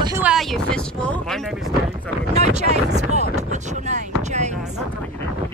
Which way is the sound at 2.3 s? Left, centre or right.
Right.